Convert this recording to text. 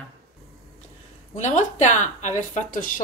Una volta aver fatto